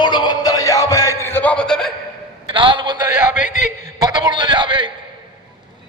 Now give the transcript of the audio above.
350 అయింది. నిజమా అబద్ధమే? 450 అయింది, 1350 అయింది.